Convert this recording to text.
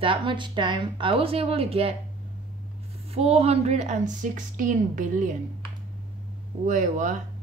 That much time, I was able to get 416 billion. Wait, what?